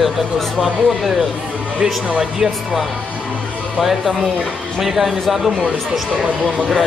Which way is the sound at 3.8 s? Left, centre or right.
Centre.